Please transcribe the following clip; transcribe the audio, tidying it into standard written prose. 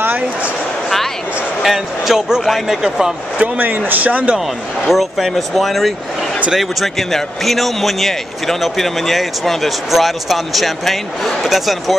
Hi. Hi. And Joel Burt, winemaker from Domaine Chandon, world famous winery. Today we're drinking their Pinot Meunier. If you don't know Pinot Meunier, it's one of the varietals found in Champagne, but that's not important.